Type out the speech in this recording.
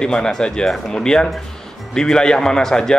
Di mana saja. Kemudian di wilayah mana saja.